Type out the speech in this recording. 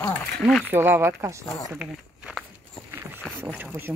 Ну все, Лава, откашливайся давай. Сейчас, ой, боже.